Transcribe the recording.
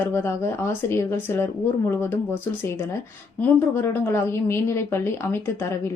தருவதாக ஆசிரியர்கள் சிலர் ஊர் முழுவதும் வசூல் செய்தனர். 3 வருடங்களாகியும் மேல்நிலைப் பள்ளி அமைத்து தரவில்லை.